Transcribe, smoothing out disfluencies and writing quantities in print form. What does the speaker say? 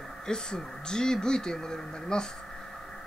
S の GV というモデルになります。